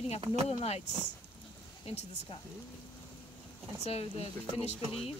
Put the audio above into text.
Up northern lights into the sky. And so the Finnish believe.